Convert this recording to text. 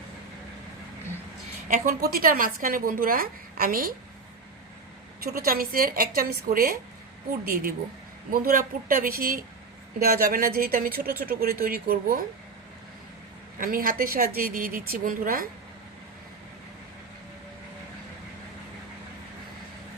এখন প্রতিটার মাঝখানে বন্ধুরা আমি ছোটো চামচের এক চামচ করে পুর দিয়ে দিব। বন্ধুরা, পুরটা বেশি দেওয়া যাবে না, যেহেতু আমি ছোট ছোট করে তৈরি করব। আমি হাতের সাহায্যেই দিয়ে দিচ্ছি বন্ধুরা।